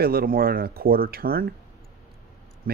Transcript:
A little more than a quarter turn.